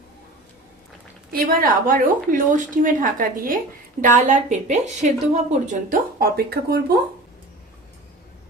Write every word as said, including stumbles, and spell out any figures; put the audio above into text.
এবার আবারও লো স্টিমে ঢাকা দিয়ে ডাল আর পেঁপে সেদ্ধ হওয়া পর্যন্ত অপেক্ষা করব।